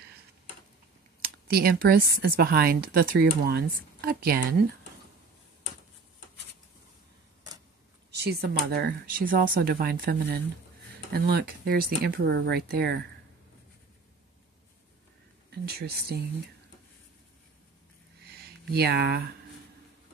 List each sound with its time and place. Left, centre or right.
1.2 s speech: right
8.1 s speech: right
15.5 s speech: right
18.7 s speech: right